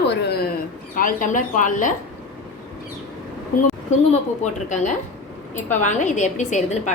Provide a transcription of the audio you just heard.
ஒரு 1/4 டம்ளர் பாலில் குங்குமப்பூ போட்டிருக்காங்க. இப்போ வாங்க இது எப்படி செய்கிறதுன்னு.